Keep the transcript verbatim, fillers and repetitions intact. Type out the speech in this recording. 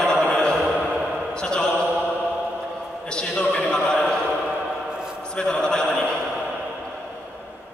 監督、社長、エフシー東京に関わるすべての方々に。